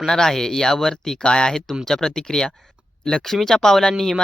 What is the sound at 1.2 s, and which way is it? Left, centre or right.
Speech, left.